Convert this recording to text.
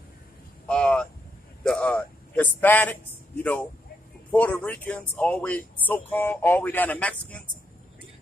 The Hispanics, you know, Puerto Ricans, all the way, so-called, all the way down to Mexicans.